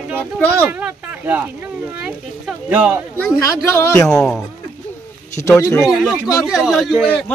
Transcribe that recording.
Tiag os. Tsis rau ces.